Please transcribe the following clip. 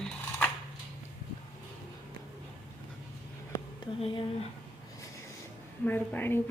તો અહીંયા મારું પાણી.